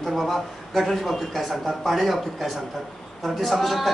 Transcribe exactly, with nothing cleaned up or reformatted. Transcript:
तर बाबा गटाराच्या बाबतीत काय सांगतात, पाण्याच्या बाबतीत काय सांगतात, तर ते सांगू शकता?